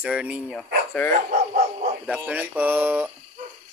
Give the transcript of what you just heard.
Sir Nino. Sir, good afternoon po.